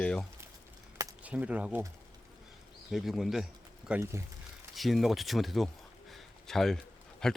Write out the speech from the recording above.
예요. 채미를 하고 내비둔 건데, 그러니까 이렇게 지인하고 좋지 못해도 잘.